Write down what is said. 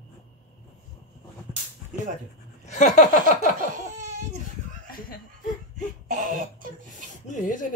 이래가지고. 예전에.